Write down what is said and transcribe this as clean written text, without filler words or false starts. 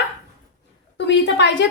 तुम्ही इथं पाहिजे.